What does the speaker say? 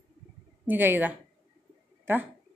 ഇനി കൈ ഇതാ.